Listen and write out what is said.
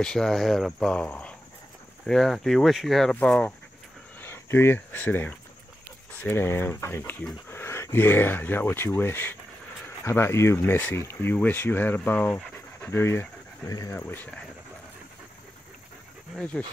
Wish I had a ball. Yeah, do you wish you had a ball? Do you? Sit down. Sit down, thank you. Yeah, is that what you wish? How about you, Missy? You wish you had a ball? Do you? Yeah, I wish I had a ball. I just